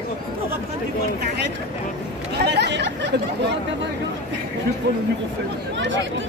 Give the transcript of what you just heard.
On va prendre du Voltaren. Je vais prendre le Nurofen.